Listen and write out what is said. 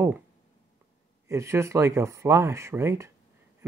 It's just like a flash, right?